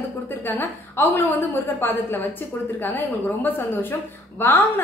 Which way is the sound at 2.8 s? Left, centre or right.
Left.